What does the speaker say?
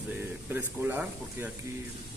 De preescolar, porque aquí